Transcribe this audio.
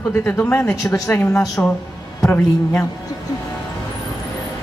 Ходити до мене чи до членів нашого правління.